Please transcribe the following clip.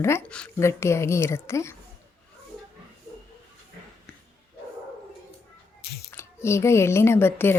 ಗಟ್ಟಿಯಾಗಿ ಇರುತ್ತೆ. ಈಗ ಎಳ್ಳಿನ ಬತ್ತಿ.